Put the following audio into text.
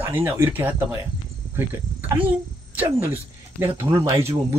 아니냐고 이렇게 했단 말이야. 그러니까 깜짝 놀랐어. 내가 돈을 많이 주면.